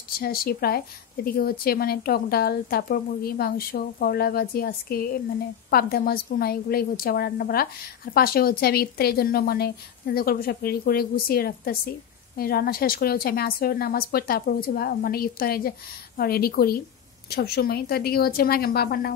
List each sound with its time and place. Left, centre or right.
0.2 s a woman's voice: left